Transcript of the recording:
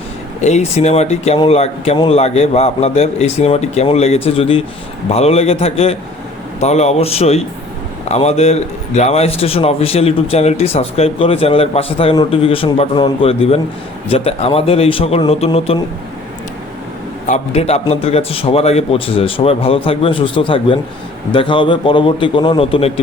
এই সিনেমাটি কেমন লাগে বা আপনাদের এই সিনেমাটি কেমন লেগেছে। যদি ভালো লেগে থাকে তাহলে অবশ্যই আমাদের drama station official YouTube চ্যানেলটি সাবস্ক্রাইব করে চ্যানেলের পাশে থাকা notification button on করে দিবেন, যাতে আমাদের এই সকল নতুন নতুন আপডেট আপনাদের কাছে সবার আগে পৌঁছে যায়। সবাই ভালো থাকবেন, সুস্থ থাকবেন। দেখা হবে পরবর্তী কোনো নতুন একটি।